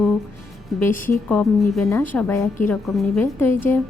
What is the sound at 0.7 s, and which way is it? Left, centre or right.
A woman's voice, centre.